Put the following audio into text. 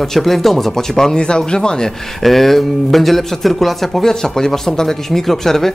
Cieplej w domu, zapłaci Pan mniej za ogrzewanie. Będzie lepsza cyrkulacja powietrza, ponieważ są tam jakieś mikroprzerwy.